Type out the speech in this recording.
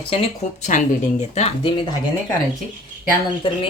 याच्याने खूप छान बिडिंग येतं. आधी मी धाग्याने करायची, त्यानंतर मी.